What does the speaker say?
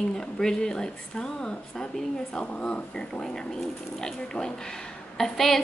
Bridget, like, stop beating yourself up. You're doing amazing. Like, you're doing a